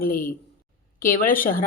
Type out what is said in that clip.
केवळ शहरात.